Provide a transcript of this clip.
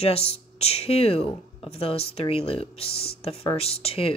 Just two of those three loops, the first two.